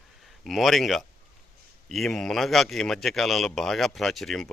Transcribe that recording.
మోరింగా, ఈ మునగాకు ఈ మధ్యకాలంలో బాగా ప్రాచుర్యం.